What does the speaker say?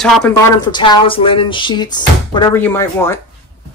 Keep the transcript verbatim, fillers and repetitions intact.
Top and bottom for towels, linen, sheets, whatever you might want.